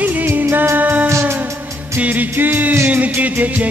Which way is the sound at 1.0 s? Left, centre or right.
Right.